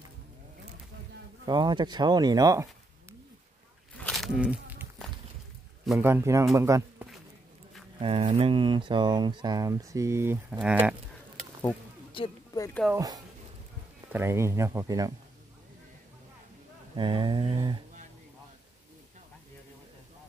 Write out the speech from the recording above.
ກໍຈັກເສົານີ້ເນາະ. ເບິ່ງກ່ອນພີ່ນ້ອງ ເບິ່ງກ່ອນ. ໜຶ່ງ ສອງ ສາມ ສີ່ ຫ້າ ຫົກ ເຈັດ ແປດ ເກົ້າ ເທົ່າໃດນີ້ເນາະພໍ່ພີ່ນ້ອງ.